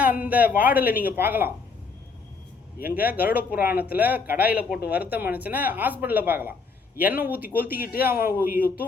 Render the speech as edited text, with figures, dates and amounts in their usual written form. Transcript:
அந்த வார்டில் நீங்கள் பார்க்கலாம். எங்கே கருட புராணத்தில் கடாயில் போட்டு வறுத்த மனுஷனை ஹாஸ்பிட்டலில் பார்க்கலாம். எண்ணெய் ஊற்றி கொளுத்திக்கிட்டு அவன்.